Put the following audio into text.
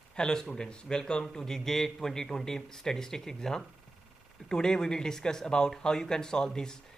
Hello students, welcome to the GATE 2020 statistics exam. Today we will discuss about how you can solve this